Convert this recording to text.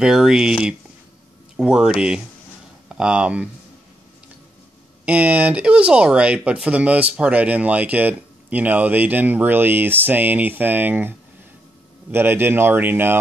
Very wordy. And it was alright, but for the most part I didn't like it. You know, they didn't really say anything that I didn't already know.